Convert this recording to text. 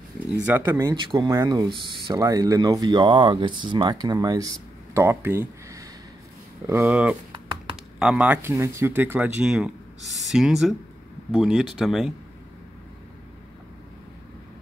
Exatamente como é nos, sei lá, Lenovo Yoga, essas máquinas mais top aí. A máquina aqui, o tecladinho cinza, bonito também.